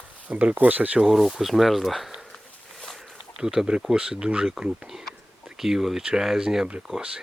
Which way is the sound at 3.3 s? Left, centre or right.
Centre.